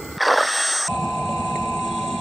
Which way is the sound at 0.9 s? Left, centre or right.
Left.